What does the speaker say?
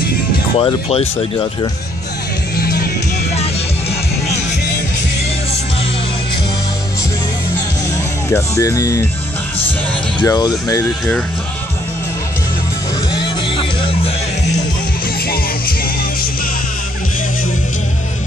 Quite a place they got here. Got Benny, Joe that made it here.